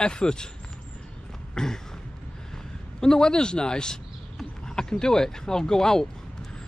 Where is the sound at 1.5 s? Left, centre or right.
Centre.